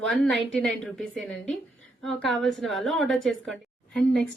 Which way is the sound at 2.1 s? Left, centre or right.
Centre.